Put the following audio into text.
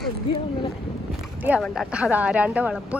ആവണ്ട കേട്ടോ, അത് ആരാണ്ട വളപ്പ്.